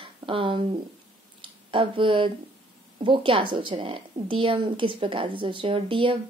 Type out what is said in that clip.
अब वो क्या सोच रहे हैं, डीएम किस प्रकार से सोच रहे हैं, और डीएम।